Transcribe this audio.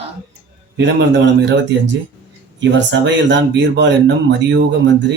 இடமிருந்த வலம் 25. இவர் சபையில்தான் பீர்பால் என்னும் மதியூக மந்திரி.